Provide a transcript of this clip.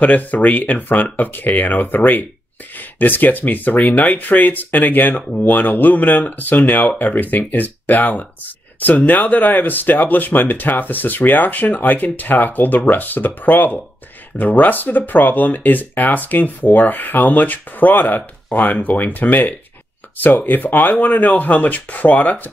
Put a 3 in front of KNO3. This gets me 3 nitrates and again 1 aluminum, so now everything is balanced. So now that I have established my metathesis reaction, I can tackle the rest of the problem. The rest of the problem is asking for how much product I'm going to make. So if I want to know how much product